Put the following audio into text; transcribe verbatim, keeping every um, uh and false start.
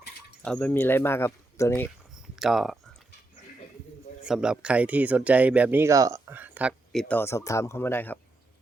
เอาไม่มีอะไรมากครับตัวนี้ ก็ สำหรับใครที่สนใจแบบนี้ก็ทักติดต่อสอบถามเข้ามาได้ครับ